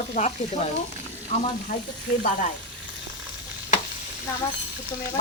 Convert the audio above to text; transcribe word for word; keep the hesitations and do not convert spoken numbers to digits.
ভাত খেতে পারবে। আমার ভাই তো খেয়ে বাড়ায়। না, আমার ছোট মেয়ে।